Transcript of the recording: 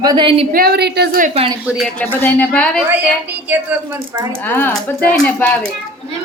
બધાયની favourite જ હોય પાણીપુરી, એટલે બધાયને ભાવે જ તે. હા, બધાયને ભાવે.